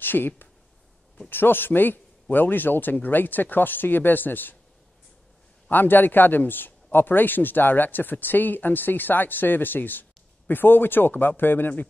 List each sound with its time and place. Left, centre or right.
0.0 s a sound: left
1.3 s speech: left
5.7 s a man's voice: left